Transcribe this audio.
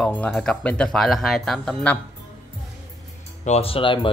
Còn cặp bên tay phải là 2885. Rồi sau đây mời.